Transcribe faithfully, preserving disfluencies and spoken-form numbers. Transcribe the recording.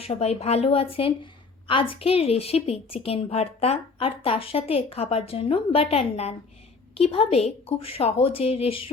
সবাই ভালো আছেন। আজকের রেসিপি চিকেন ভর্তা আর তার সাথে খাবার জন্য বাটার নান। কিভাবে খুব সহজে রেস্টুরেন্ট।